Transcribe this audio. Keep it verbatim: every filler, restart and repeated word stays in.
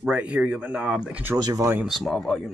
Right here you have a knob that controls your volume, small volume.